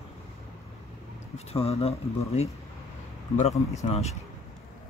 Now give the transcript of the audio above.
نفتحو هذا البرغي برقم 12.